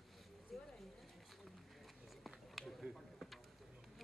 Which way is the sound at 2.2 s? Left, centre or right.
Centre.